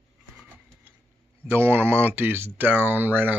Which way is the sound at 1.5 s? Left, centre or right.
Right.